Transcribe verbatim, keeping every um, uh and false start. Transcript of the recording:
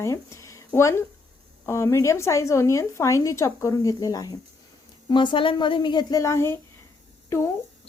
आहे. One medium size onion finely chop करून घेतलेला आहे. मसाल्यांमध्ये मी घेतलेला आहे टू.